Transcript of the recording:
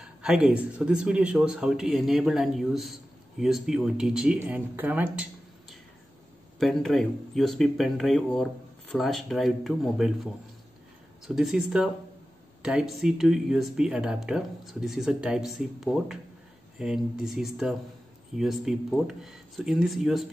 Hi guys, so this video shows how to enable and use USB OTG and connect pen drive, USB pen drive or flash drive to mobile phone. So this is the Type-C to USB adapter. So this is a Type-C port and this is the USB port. So in this USB